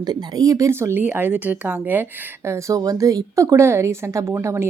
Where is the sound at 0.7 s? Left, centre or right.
Right.